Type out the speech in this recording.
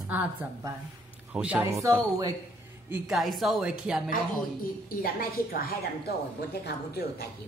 啊，怎办？好伊共伊所有的，伊共伊所有的欠的拢予伊。伊若莫去蹛海南岛，无这较无这个代志。